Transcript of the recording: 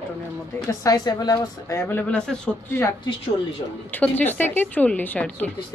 মধ্যে এটা size available আছে 36, 38, 40 অনলি। 36 থেকে 40 আর কি।